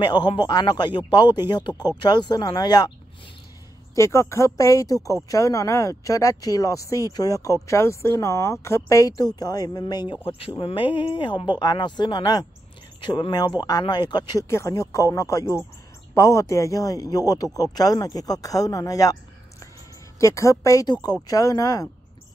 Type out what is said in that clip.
Mẹ ở hôm bộ ăn nó có yêu bao thì do tụ cầu trâu xứ nó nó vậy. Chỉ có khớ bê tu cầu trâu nó nó chơi đã chỉ lò xi rồi cầu trâu xứ nó khớ bê tu cho em mẹ nhục khó chịu mẹ mẹ hôm bộ ăn nó xứ nó nè chịu mẹ hôm bộ ăn nó có chịu kia có nhu cầu nó có yêu bao thì do yêu ô tu cầu trâu nó chỉ có khớ nó nó vậy. Chỉ khớ bê tu cầu trâu nó.